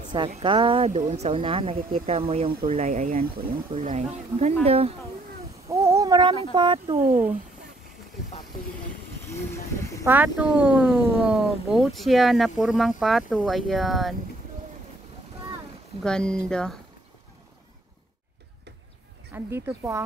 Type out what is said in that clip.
Saka doon sa unahan makikita mo yung tulay. Ayan po yung tulay. Ganda. Oo, maraming pato. Pato. Boat siya na pormang pato. Ayan. Ganda. Andito po.